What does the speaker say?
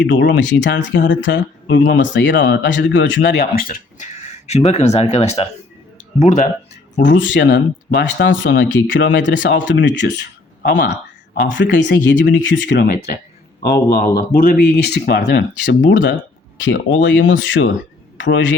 Doğrulama için internetteki harita uygulamasında yer alarak aşağıdaki ölçümler yapmıştır. Şimdi bakınız arkadaşlar. Burada Rusya'nın baştan sonraki kilometresi 6300. Ama Afrika ise 7200 kilometre. Allah Allah. Burada bir ilginçlik var, değil mi? İşte buradaki olayımız şu. Proje.